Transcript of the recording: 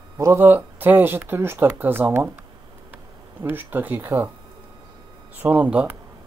Burada t eşittir 3 dakika zaman, 3 dakika sonunda.